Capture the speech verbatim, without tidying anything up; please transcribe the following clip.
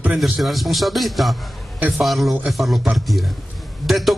Prendersi la responsabilità e farlo, e farlo partire. Detto